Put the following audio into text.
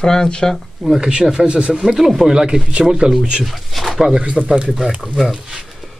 Francia. Una cascina Francia. Mettilo un po' in là che qui c'è molta luce. Qua da questa parte qua, ecco, bravo.